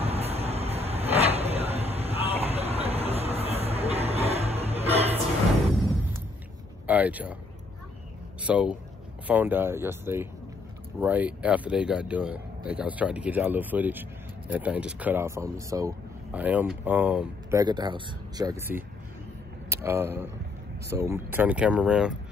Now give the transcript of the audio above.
All right, y'all. So, phone died yesterday, right after they got done. Like, I was trying to get y'all a little footage. That thing just cut off on me. So, I am back at the house, so y'all can see. So, I'm turn the camera around.